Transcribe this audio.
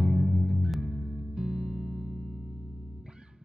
(no speech)